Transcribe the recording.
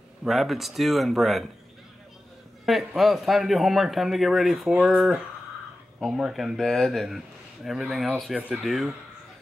Rabbit stew and bread. All right, well, it's time to do homework, time to get ready for homework and bed and everything else we have to do.